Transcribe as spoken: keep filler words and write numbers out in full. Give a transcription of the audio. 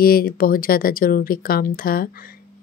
ये बहुत ज़्यादा ज़रूरी काम था।